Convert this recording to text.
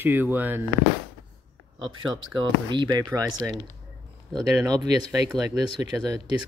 Issue when op shops go off of eBay pricing. They'll get an obvious fake like this, which has a disc